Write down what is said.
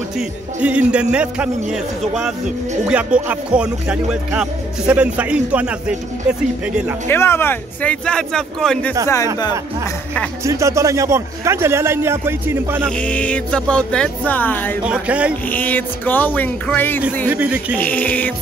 Ukuthi in the next coming years sizokwazi ukuya kubo AFCON, ukudlala i-World Cup, sisebenzisa iy'ntwana zethu esiyipheke la. Hey baba, siyayithatha AFCON this time, baba. Thinta ntwana, ngiyabonga. Kanje leya line yakho ithini, mfana? It's about that time. Okay. It's going crazy. It's Bibili King. It's